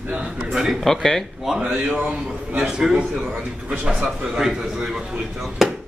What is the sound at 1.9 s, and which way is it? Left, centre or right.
Speech, right.